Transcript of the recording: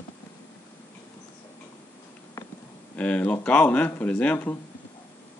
Local, né? Por exemplo.